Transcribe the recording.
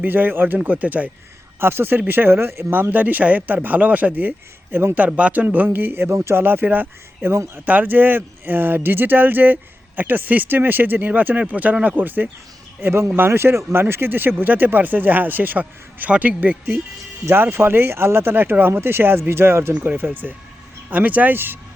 বিজয় অর্জন করতে চায়। আফসোসের বিষয় হলো, মামদানি সাহেব তার ভালোবাসা দিয়ে এবং তার বাচনভঙ্গি এবং চলাফেরা এবং তার যে ডিজিটাল যে একটা সিস্টেমে সে যে নির্বাচনের প্রচারণা করছে এবং মানুষকে যে সে বোঝাতে পারছে যে হ্যাঁ, সে সঠিক ব্যক্তি, যার ফলেই আল্লাহ তাআলার একটা রহমতে সে আজ বিজয় অর্জন করে ফেলছে। আমি চাই।